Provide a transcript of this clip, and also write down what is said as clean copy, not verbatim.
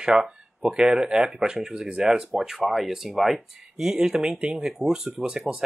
Qualquer app praticamente que você quiser, Spotify e assim vai. E ele também tem um recurso que você consegue